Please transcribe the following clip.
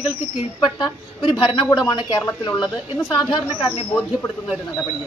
കീഴ്പ്പെട്ട ഒരു ഭരണകൂടമാണ് കേരളത്തിലുള്ളത് എന്ന് സാധാരണക്കാരനെ ബോധ്യപ്പെടുത്തുന്ന ഒരു നടപടിയാണ്.